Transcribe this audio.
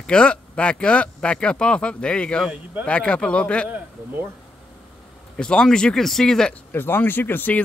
Back up, back up, back up off of it. There you go. Yeah, you better back up a little bit. A little more. As long as you can see that, as long as you can see.